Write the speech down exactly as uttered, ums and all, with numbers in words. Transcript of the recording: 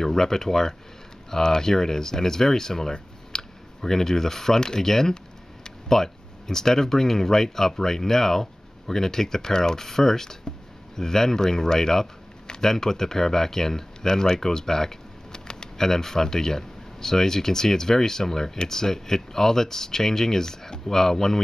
Your repertoire. Uh, here it is, and it's very similar. We're gonna do the front again, but instead of bringing right up right now, we're gonna take the pair out first, then bring right up, then put the pair back in, then right goes back, and then front again. So as you can see, it's very similar. It's uh, it all that's changing is uh, one we